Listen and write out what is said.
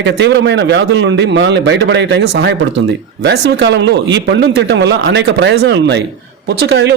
తీవ్రమైన వ్యాధుల నుండి మనల్ని బయటపడేయడానికి సహాయపడుతుంది. వేసవి కాలంలో ఈ పండును తినటం వల్ల అనేక ప్రయోజనాలు ఉన్నాయి. పుచ్చకాయలో